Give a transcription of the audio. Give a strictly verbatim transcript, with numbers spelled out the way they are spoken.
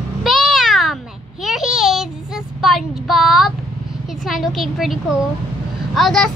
Bam! Here he is. This is SpongeBob. He's kind of looking pretty cool. All the